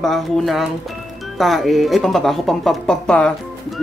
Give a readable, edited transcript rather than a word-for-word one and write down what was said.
Baho ng tae, ay pampabaho, pampapapa.